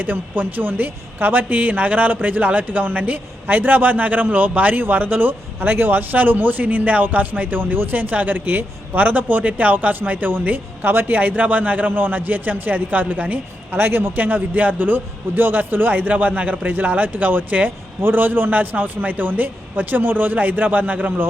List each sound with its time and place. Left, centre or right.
0.0 s a woman's voice: right